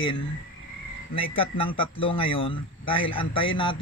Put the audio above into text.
Na i-cut ng tatlo ngayon dahil antayin natin.